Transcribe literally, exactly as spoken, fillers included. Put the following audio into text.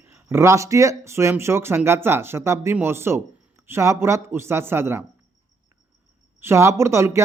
राष्ट्रीय स्वयंसेवक संघाचा शताब्दी महोत्सव शहापुरात उत्साहात साजरा. शहापूर तालुक्यात.